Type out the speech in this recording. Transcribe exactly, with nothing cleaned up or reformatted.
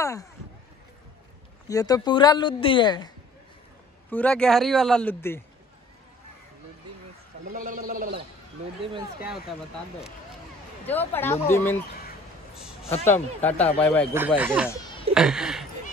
ये तो पूरा लुद्दी है, पूरा गहरी वाला लुद्दी। लुद्दी मीन्स क्या होता है बता दो। जो पड़ा लुद्दी मीन्स खत्म, tata bye bye good bye गया।